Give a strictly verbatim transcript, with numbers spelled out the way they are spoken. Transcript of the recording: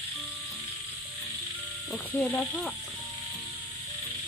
โอเคแล้วพ่อ